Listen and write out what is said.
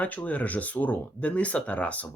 Відзначили режисуру Дениса Тарасова.